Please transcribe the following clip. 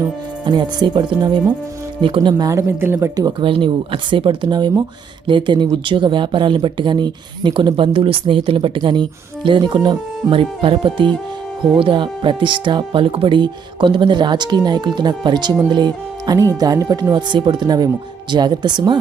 అని అతిశయపడుతున్నావేమో. నీకున్న మేడ మిద్దెలను బట్టి ఒకవేళ నీవు అతిశయపడుతున్నావేమో, లేకపోతే నీ ఉద్యోగ వ్యాపారాలను బట్టి కానీ, నీకున్న బంధువులు స్నేహితులను బట్టి కానీ, లేదా నీకున్న మరి పరపతి, హోదా, ప్రతిష్ట, పలుకుబడి, కొంతమంది రాజకీయ నాయకులతో నాకు పరిచయం ఉందిలే అని దాన్ని బట్టి నువ్వు అతిశయపడుతున్నావేమో. జాగ్రత్త సుమా.